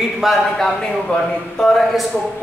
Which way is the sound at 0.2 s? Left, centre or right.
Centre.